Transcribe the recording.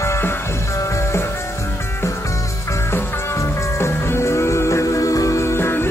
(no speech)